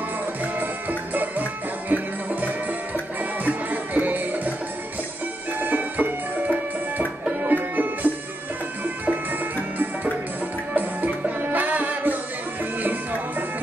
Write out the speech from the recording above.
Por los caminos. El amparo de mi sombra.